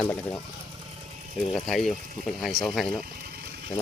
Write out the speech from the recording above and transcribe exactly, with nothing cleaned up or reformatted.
หมดแล้วพี่น้อง เออกระไทยอยู่มันไห้สองไห้เนาะ